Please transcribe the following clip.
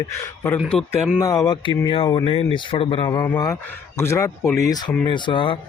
પરંતુ તેમના આવા કિમિયાઓને નિષ્ફળ બનાવવામાં ગુજરાત પોલીસ હંમેશા.